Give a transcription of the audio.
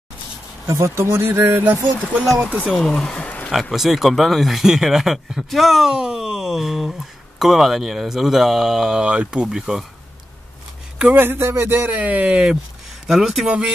Ha fatto morire la foto, quella volta siamo morti. Ecco, questo è il compleanno di Daniele. Ciao! Come va, Daniele? Saluta il pubblico. Come potete vedere dall'ultimo video.